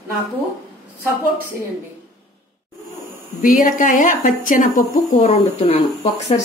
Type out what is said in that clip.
నాకు సపోర్ట్ చేయండి. బీరకాయ పచ్చెనపప్పు కూర వండుతున్నాను. ఒకసారి.